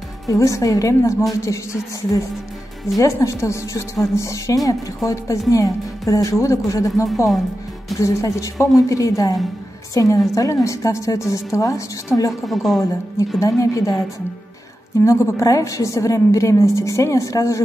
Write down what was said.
И вы своевременно сможете ощутить сытость. Известно, что чувство насыщения приходит позднее, когда желудок уже давно полон, в результате чего мы переедаем. Ксения Анатольевна всегда встает из-за стола с чувством легкого голода, никогда не объедается. Немного поправившись за время беременности, Ксения сразу же